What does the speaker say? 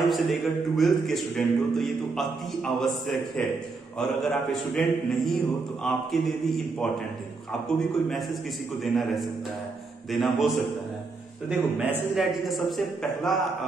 से लेकर 12th के स्टूडेंट हो तो ये तो अति आवश्यक है, और अगर आप स्टूडेंट नहीं हो तो आपके लिए भी इंपॉर्टेंट है। आपको भी कोई मैसेज किसी को देना रह सकता है, देना हो सकता है। तो देखो, मैसेज राइटिंग का सबसे पहला